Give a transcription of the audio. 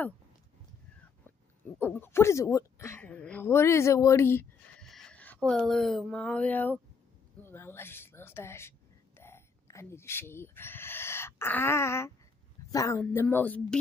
What is it? What is it, Woody? Well, Mario, my luscious mustache that I need to shave. I found the most